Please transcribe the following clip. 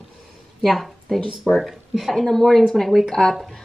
Yeah, they just work. In the mornings when I wake up,